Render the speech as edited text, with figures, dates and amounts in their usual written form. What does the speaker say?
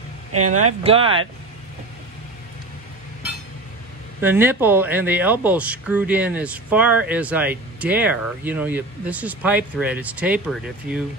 And I've got the nipple and the elbow screwed in as far as I dare. You know, this is pipe thread, it's tapered. If you